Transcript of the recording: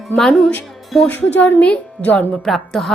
মানুষ পশু জন্মে জন্মপ্রাপ্ত হয়।